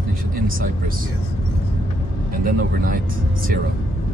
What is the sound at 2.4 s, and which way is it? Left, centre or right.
Speech, right.